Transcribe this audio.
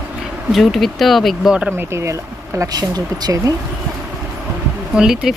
Jute with big border material collection చూపించేది. Only three.